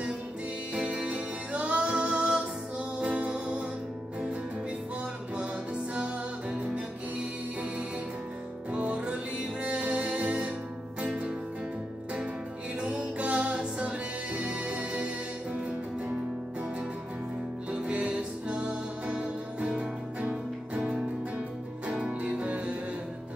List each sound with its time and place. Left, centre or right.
0.7 s music: right
5.4 s music: right
8.7 s music: right
12.8 s music: right
17.6 s music: right
21.8 s music: right